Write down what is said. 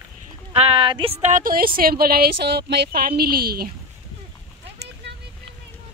This tattoo is symbolized of my family.